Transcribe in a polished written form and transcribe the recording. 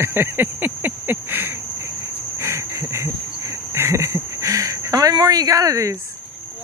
How many more you got of these?